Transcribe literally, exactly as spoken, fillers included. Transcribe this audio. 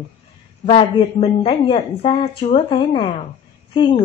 và việc mình đã nhận ra Chúa thế nào khi.